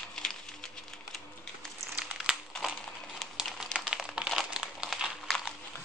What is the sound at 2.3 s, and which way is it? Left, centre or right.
Crumpling, centre.